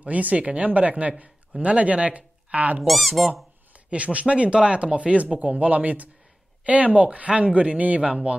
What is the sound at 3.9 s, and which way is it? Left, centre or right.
Speech, right.